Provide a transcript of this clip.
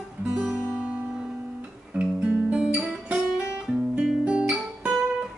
(no speech)